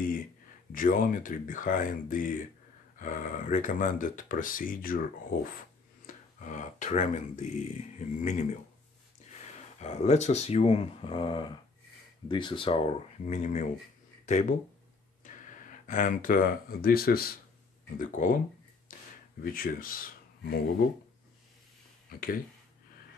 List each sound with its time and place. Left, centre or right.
0.7 s speech: left
6.0 s speech: left
15.2 s speech: left
19.4 s speech: left
22.1 s speech: left